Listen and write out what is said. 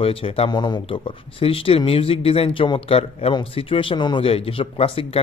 হয়েছে তা মনোমুগ্ধকর। সিরিজটির মিউজিক ডিজাইন চমৎকার এবং সিচুয়েশন অনুযায়ী যেসব ক্লাসিক গান।